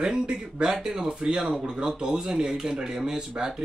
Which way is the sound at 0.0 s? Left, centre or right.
Centre.